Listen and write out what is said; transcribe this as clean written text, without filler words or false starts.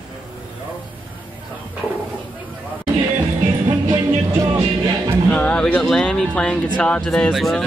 Alright, we got Lammy playing guitar today as well.